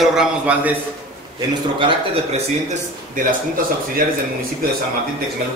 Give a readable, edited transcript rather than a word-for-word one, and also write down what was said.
Ramos Valdés, en nuestro carácter de presidentes de las juntas auxiliares del municipio de San Martín Texmelucan.